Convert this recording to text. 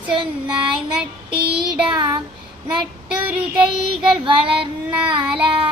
ചൊന്നായി നട്ടിടാം, നട്ടൊരു തൈകൾ വളർന്നാലാ.